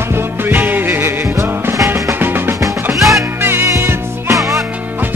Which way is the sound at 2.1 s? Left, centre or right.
Right.